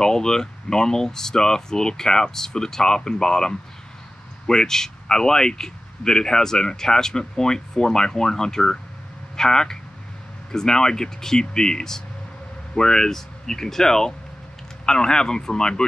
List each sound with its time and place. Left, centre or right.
0.0 s speech: centre